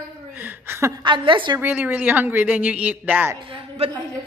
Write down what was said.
Unless you're really, really hungry, then you eat that. But